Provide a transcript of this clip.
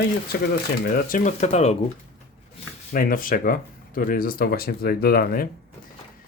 No i od czego zaczniemy? Zaczniemy od katalogu najnowszego, który został właśnie tutaj dodany.